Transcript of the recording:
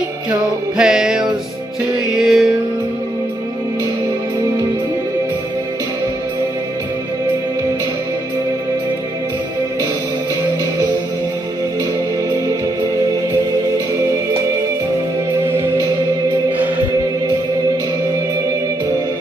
Pales to you.